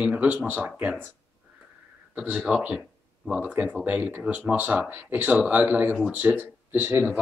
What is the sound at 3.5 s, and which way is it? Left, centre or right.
Speech, centre.